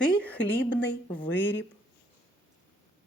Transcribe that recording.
Хлібний виріб.